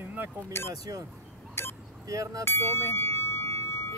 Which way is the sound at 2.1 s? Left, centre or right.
Right.